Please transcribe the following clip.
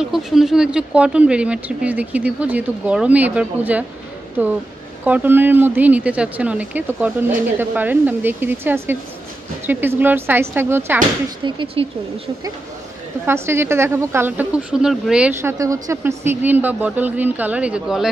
খুব সুন্দর সুন্দর কিছু cotton readymade three piece দেখিয়ে দিব, যেহেতু গরমে এবার পূজা, তো কটনের মধ্যেই নিতে চাচ্ছেন অনেকে, তো কটন নিয়ে নিতে পারেন। আমি দেখিয়ে দিচ্ছি আজকে থ্রি পিসগুলোর সাইজ থাকবে হচ্ছে 38 থেকে 46। ওকে, তো ফার্স্টে যেটা দেখাবো কালারটা খুব সুন্দর, গ্রে এর সাথে হচ্ছে আপনার সি গ্রিন বা bottle green colour. এই যে গলায়।